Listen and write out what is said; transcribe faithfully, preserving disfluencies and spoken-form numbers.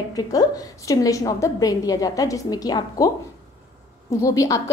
Electrical stimulation of the brain दिया जाता है, जिसमें कि आपको वो भी आपका।